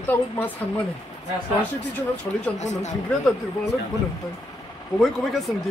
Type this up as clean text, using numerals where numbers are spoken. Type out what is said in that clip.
Tabuk ma sanmani. Constitutional solution phano wngthung, Greater Tipraland phano wngthung. Kubui kubui khe chwng.